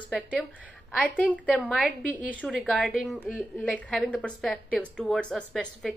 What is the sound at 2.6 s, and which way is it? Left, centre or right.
Speech, centre.